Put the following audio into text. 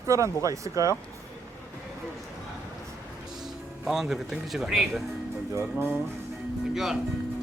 특별한 뭐가 있을까요? 빵은 그렇게 땡기지가 않는데. Buongiorno. Buongiorno.